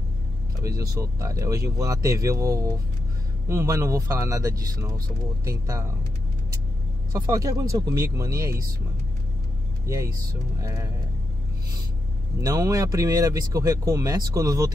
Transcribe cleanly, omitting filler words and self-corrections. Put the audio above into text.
Talvez eu sou otário. Hoje eu vou na TV, eu vou. Mas não vou falar nada disso, não. Eu só vou tentar. Só falar o que aconteceu comigo, mano. E é isso, mano. E é isso. Não é a primeira vez que eu recomeço. Quando eu voltei.